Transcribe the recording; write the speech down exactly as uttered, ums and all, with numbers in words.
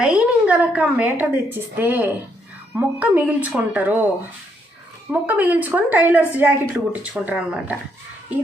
Lining కనుక metre తెచ్చిస్తే ముక్క మిగిల్చుకుంటారు. ముక్క మిగిల్చుకొని టైలర్స్ జాకెట్లు కుట్టించుకుంటారు అనమాట.